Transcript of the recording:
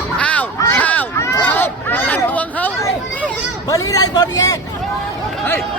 อ้าวอ้าวเขาตัดตวงเขา เบอร์รี่ได้บอลเอง เฮ้ย